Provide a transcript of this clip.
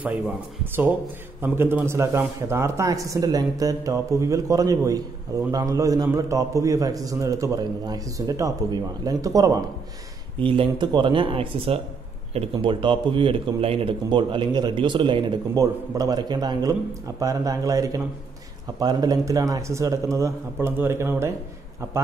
5 ആണ്. സോ നമുക്കെന്ത് മനസ്സിലാക്കാം? യഥാർത്ഥ ആക്സിസിന്റെ ലെങ്ത് ടോപ്പ് വ്യൂവിൽ കുറഞ്ഞു പോയി. അതുകൊണ്ടാണല്ലോ ഇത് നമ്മൾ top view of axis എന്ന് എടുത്തു പറയുന്നത്. ആക്സിസിന്റെ ടോപ്പ് വ്യൂ ആണ്, ലെങ്ത് കുറവാണ്. ഈ ലെങ്ത് കുറഞ്ഞ ആക്സിസ് എടുക്കുമ്പോൾ, ടോപ്പ് വ്യൂ എടുക്കും ലൈൻ എടുക്കുമ്പോൾ, അല്ലെങ്കിൽ റെഡ്യൂസ്ഡ് ലൈൻ എടുക്കുമ്പോൾ ഇവിടെ വരയ്ക്കേണ്ട ആംഗിളും അപ്പാരന്റ് ആംഗിൾ ആയിരിക്കണം. അപ്പാരന്റ് ലെങ്ത്തിലാണ് ആക്സിസ് കിടക്കുന്നത്. അപ്പോൾ എന്ത് വരയ്ക്കണം ഇവിടെ?